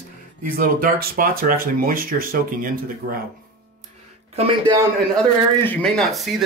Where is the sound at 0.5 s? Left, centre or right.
Right.